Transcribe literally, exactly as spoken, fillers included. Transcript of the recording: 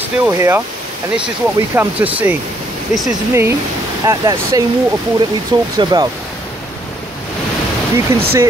Still here, and this is what we come to see. This is me at that same waterfall that we talked about. You can see.